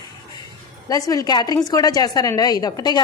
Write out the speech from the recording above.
Plus వీళ్ళు caterings కూడా చేస్తారండి. ఇది ఒక్కటే.